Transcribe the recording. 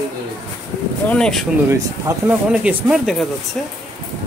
অনেক সুন্দর হয়েছে। ফাতেমাকে অনেক স্মার্ট দেখা যাচ্ছে।